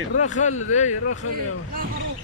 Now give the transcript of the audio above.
راه خالد، اي راه خالد.